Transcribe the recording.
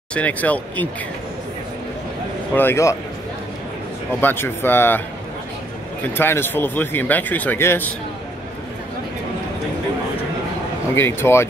CNXL Inc. What do they got? A bunch of containers full of lithium batteries, I guess. I'm getting tired.